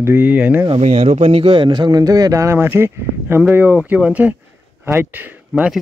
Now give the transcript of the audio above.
2 होइन। अब यहाँ रोपनीको हेर्न सक्नुहुन्छ, यहाँ डाँडामाथि हाम्रो यो के भन्छ हाइट माथि।